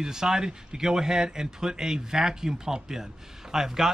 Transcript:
Decided to go ahead and put a vacuum pump in. I have got